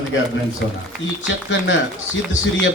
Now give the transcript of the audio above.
ಅಭಿನಂದಿಸೋಣ. ಈ ಚೆಕ್ ಅನ್ನ ಸಿದ್ಧ ಸಿರಿಯ.